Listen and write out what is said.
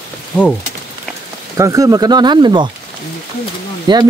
ໂອ້ ກາງຄືນມັນກໍນອນຫັ້ນແມ່ນບໍ່? Yeah.